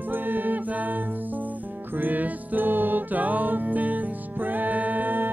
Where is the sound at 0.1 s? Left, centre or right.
Right.